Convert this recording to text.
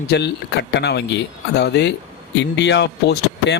அஞ்சல் கட்டண வங்கி, அதாவது இந்தியா போஸ்ட்.